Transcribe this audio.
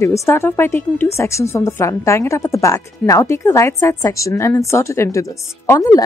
Do start off by taking two sections from the front, tying it up at the back. Now take a right side section and insert it into this. On the left